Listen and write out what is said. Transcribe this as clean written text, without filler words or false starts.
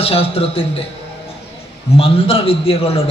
ശാസ്ത്രത്തിന്റെ മന്ത്രവിദ്യകളുടെ.